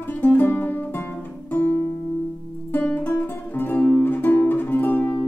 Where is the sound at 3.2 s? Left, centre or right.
Left.